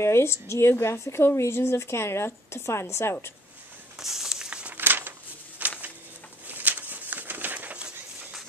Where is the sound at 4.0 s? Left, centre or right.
Centre.